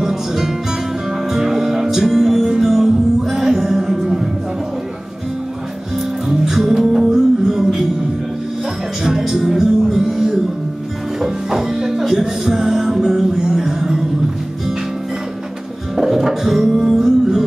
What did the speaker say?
Do you know who I am? I'm cold and lonely, trapped in the wheel. Can't find my way out. I'm cold and lonely.